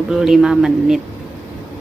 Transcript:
25 menit.